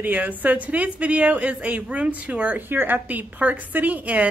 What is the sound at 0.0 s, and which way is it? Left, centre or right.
A woman's voice, right.